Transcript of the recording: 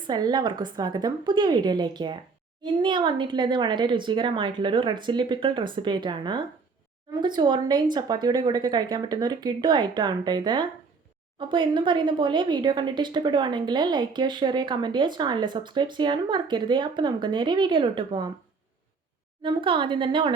എല്ലാവർക്കും സ്വാഗതം പുതിയ വീഡിയോയിലേക്ക്. ഇന്ന് ഞാൻ വന്നിട്ടുള്ളത് വളരെ രുചികരമായിട്ടുള്ളൊരു red chilli pickle recipe ആയിട്ടാണ്. നമുക്ക് ചോറിന്റെയും ചപ്പാത്തിയുടെ കൂടെയൊക്കെ കഴിക്കാൻ പറ്റുന്ന ഒരു കിഡു ഐറ്റമാണ് കേട്ടോ ഇത്. അപ്പോൾ എന്നും പറയുന്ന പോലെ വീഡിയോ കണ്ടിട്ട് ഇഷ്ടപ്പെടുവാണെങ്കിൽ ലൈക്ക് ചെയ്യുക, ഷെയർ ചെയ്യുക, കമൻറ്റ് ചെയ്യുക, ചാനൽ സബ്സ്ക്രൈബ് ചെയ്യാനും മറക്കരുത്. അപ്പോൾ നമുക്ക് നേരെ വീഡിയോയിലോട്ട് പോകാം. നമുക്ക് ആദ്യം തന്നെ